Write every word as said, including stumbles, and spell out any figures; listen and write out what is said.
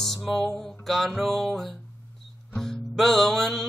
Smoke, I know it. Billowing.